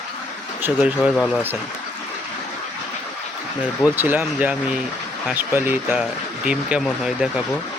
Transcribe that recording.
আশা করি সবাই ভালো আছেন। আপনাদের বলছিলাম যে আমি হাঁস পালি, তা ডিম কেমন হয় দেখাবো।